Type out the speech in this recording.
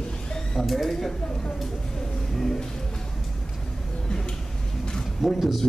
América. E muitas